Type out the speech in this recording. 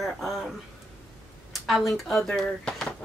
I link other